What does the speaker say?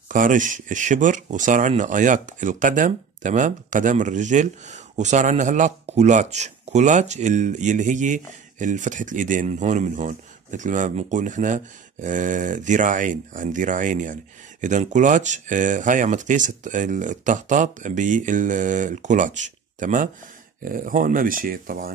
Karış الشبر، وصار عندنا ayak القدم، تمام، قدم الرجل، وصار عندنا هلا kulaç، kulaç اللي هي فتحة الايدين من هون ومن هون، مثل ما بنقول نحن ذراعين عن ذراعين يعني. إذا kulaç هاي عم تقيس الطهطات بال kulaç، تمام. هون ما بشيء طبعا.